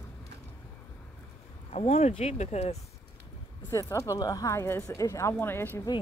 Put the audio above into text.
I want a Jeep because it sits up a little higher. I want an SUV.